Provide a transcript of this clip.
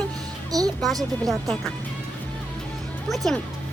І навіть бібліотека. Потім.